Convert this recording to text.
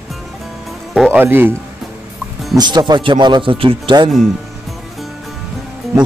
O Ali, Mustafa Kemal Atatürk'ten.